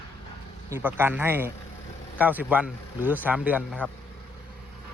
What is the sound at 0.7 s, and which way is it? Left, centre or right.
Speech, centre.